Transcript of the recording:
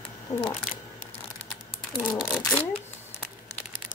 One. Now we'll open this.